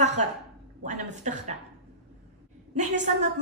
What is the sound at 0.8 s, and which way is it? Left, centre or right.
Speech, right.